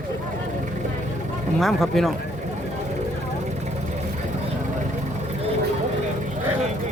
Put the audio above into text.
งามครับพี่น้อง